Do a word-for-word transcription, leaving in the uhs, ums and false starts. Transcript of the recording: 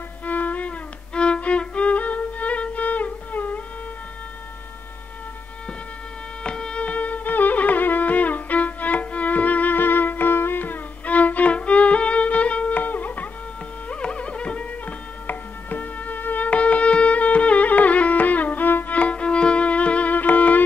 (no speech)